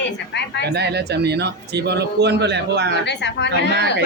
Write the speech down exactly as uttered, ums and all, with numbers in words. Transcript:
ไปไป ก็ได้แล้วจำนี้เนาะสิบ่รบกวนเพิ่นแหละเพราะว่า ได้สาพร เข้ามาก็